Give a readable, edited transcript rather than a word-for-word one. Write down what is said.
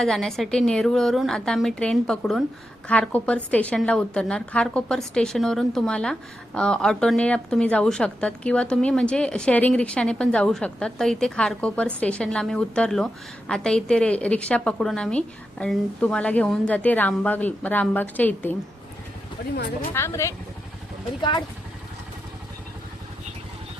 जाण्यासाठी नेरूळवरून आता आम्ही ट्रेन पकडून खारकोपर स्टेशनला उतरणार. खारकोपर स्टेशनवरून तुम्हाला ऑटोने तुम्ही जाऊ शकतात किंवा तुम्ही म्हणजे शेअरिंग रिक्षाने पण जाऊ शकतात. तर इथे खारकोपर स्टेशनला आम्ही उतरलो. आता इथे रिक्षा पकडून आम्ही तुम्हाला घेऊन जाते रामबागच्या इथे. थांब रे. काढ.